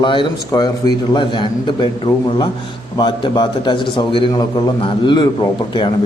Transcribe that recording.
900 square ഫീറ്റുള്ള 2 ബെഡ്റൂമുള്ള bath attached സൗകര്യങ്ങളൊക്കെ ഉള്ള നല്ലൊരു പ്രോപ്പർട്ടിയാണ്.